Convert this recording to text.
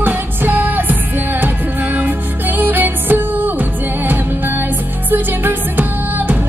Just a clown, living two damn lives, switching personalities.